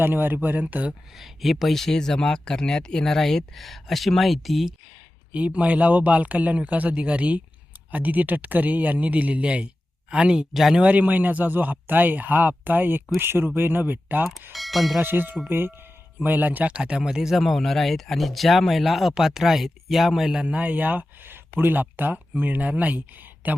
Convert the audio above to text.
जानेवारीपर्यंत हे पैसे जमा करण्यात येणार आहेत, अशी माहिती ही महिला व बालकल्याण विकास अधिकारी अदिती तटकरे यांनी दिलेली आहे. आणि जानेवारी महिन्याचा जो हप्ता आहे, हा हप्ता 2100 रुपये न भेटता 1500 रुपये महिलांच्या खात्यामध्ये जमा होणार आहेत आणि ज्या महिला अपात्र आहेत, या महिलांना या पुढील हप्ता मिळणार नाही.